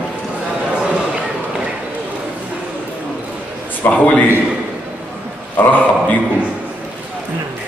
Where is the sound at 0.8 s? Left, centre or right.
Right.